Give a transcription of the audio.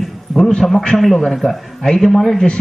గురువు సమక్షంలో గనక 5 మాలలు చేసి.